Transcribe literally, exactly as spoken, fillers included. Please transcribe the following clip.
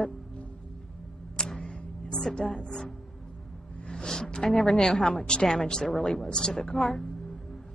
Yes, it does. I never knew how much damage there really was to the car.